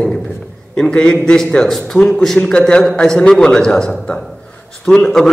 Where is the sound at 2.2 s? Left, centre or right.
Centre.